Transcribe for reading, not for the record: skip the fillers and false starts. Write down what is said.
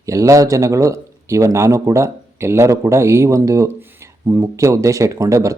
ಎಲ್ಲ ಜನಗಳು, ಈವನ್ ನಾನು ಕೂಡ, ಎಲ್ಲರೂ ಕೂಡ ಈ ಒಂದು ಮುಖ್ಯ ಉದ್ದೇಶ ಇಟ್ಕೊಂಡೇ ಬರ್ತಾರೆ.